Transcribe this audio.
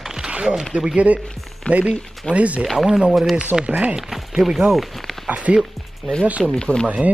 Did we get it? Maybe? What is it? I want to know what it is so bad. Here we go. I feel, maybe I shouldn't be putting my hand.